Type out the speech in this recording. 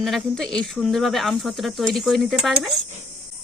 আপনারা কিন্তু এই সুন্দরভাবে আমসত্ত্বটা তৈরি করে নিতে পারবেন।